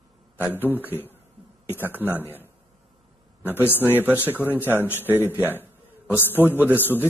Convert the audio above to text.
Так думки і так наміри. Написано є 1 Коринтян 4:5. Господь буде судити.